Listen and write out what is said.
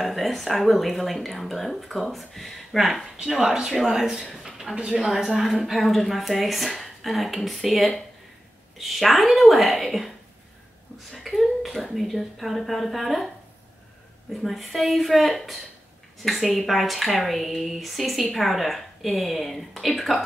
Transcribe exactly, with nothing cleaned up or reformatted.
This, I will leave a link down below, of course. Right, do you know what? I just realised, I've just realised I haven't powdered my face and I can see it shining away. One second, let me just powder, powder, powder with my favourite C C by Terry C C powder in Apricot.